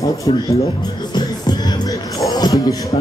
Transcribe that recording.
Auf dem Block. Ich bin gespannt.